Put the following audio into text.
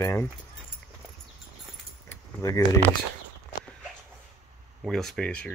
Van. The goodies. Wheel spacer.